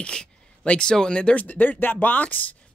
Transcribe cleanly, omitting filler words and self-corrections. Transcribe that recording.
Like, so, and there's that box.